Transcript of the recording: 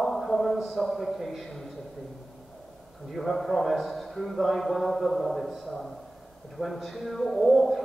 Common supplication to thee. And you have promised through thy well-beloved Son that when two or